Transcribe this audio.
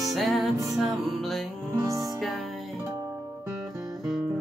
And a tumbling sky.